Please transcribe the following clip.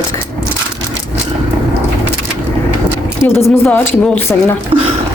Yıldızımız da ağaç gibi oldu Semina.